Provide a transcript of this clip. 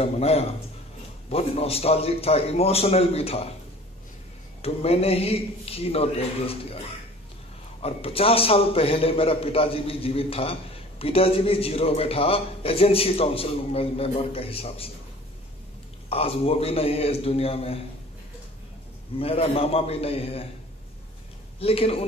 मनाया, बहुत नॉस्टैल्जिक था, इमोशनल भी था। तो मैंने ही की नोट एड्रेस दिया। और 50 साल पहले मेरा पिताजी भी जीवित था, पिताजी भी जीरो में था, agency council member के हिसाब से। आज वो भी नहीं है इस दुनिया में, मेरा मामा भी नहीं है, लेकिन।